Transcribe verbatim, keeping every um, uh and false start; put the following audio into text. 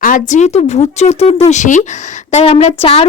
আজ যেহেতু ভূত চতুর্দশী, তাই আমরা চার।